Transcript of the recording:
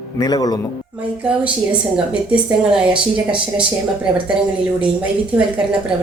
നിലകൊള്ളുന്നു. മൈക്കാവ് ക്ഷീരസംഘം വ്യത്യസ്തങ്ങളായ ക്ഷീരകർഷക ക്ഷേമ പ്രവർത്തനങ്ങളിലൂടെയും വൈവിധ്യവൽക്കരണ.